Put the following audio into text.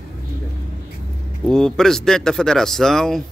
O presidente da federação,